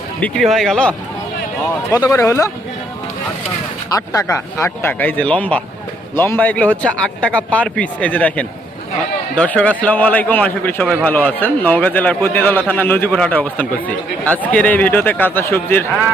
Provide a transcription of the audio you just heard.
বিক্রি হয়ে গেল? কত করে হলো? 8 টাকা। 8 টাকা। এই যে লম্বা লম্বা, এগুলো হচ্ছে 8 টাকা পার পিস। এই যে দেখেন। দর্শক আসসালামু আলাইকুম, আশা করি সবাই ভালো আছেন। নওগাঁ জেলার পত্নীতলা থানা নজিপুর হাটে অবস্থান করছি। আজকের এই ভিডিওতে কাঁচা সবজির